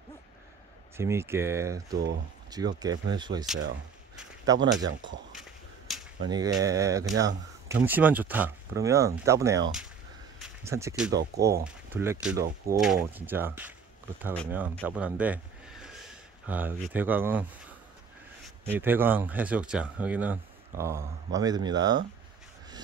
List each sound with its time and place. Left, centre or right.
0.9 s speech: centre
5.3 s a sound: centre
6.3 s speech: centre
11.1 s speech: right
11.6 s speech: centre
18.7 s speech: centre